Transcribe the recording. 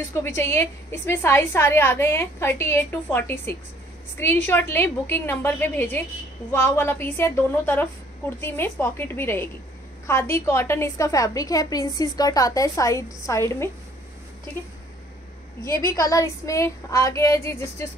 जिसको भी चाहिए, इसमें साइज सारे आ गए हैं 38 to 46। Screenshot लें, बुकिंग नंबर पे भेजें। वाव वाला पीस है, दोनों तरफ कुर्ती में पॉकेट भी रहेगी। खादी कॉटन इसका फैब्रिक है, प्रिंसेस कट आता है साइड साइड में, ठीक है। ये भी कलर इसमें आ गया है जी, जिस जिस।